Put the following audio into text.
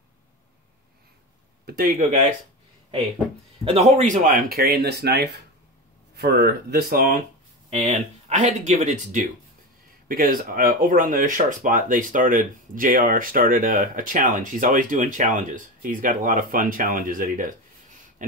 But there you go, guys. Hey, and the whole reason why I'm carrying this knife for this long, and I had to give it its due, because over on the Sharp Spot, JR started a challenge. He's always doing challenges. He's got a lot of fun challenges that he does. And